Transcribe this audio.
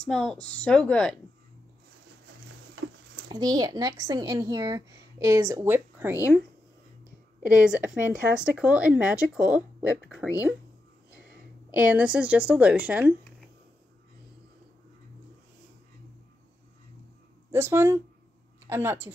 Smell so good. The next thing in here is whipped cream. It is Fantastical and Magical whipped cream. And this is just a lotion. This one, I'm not too